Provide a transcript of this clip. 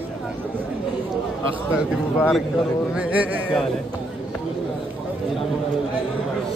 اختر دی مبارک ورور مې۔ کیا حال ہے؟